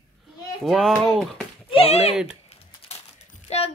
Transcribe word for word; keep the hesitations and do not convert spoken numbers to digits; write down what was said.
Wow, chocolate.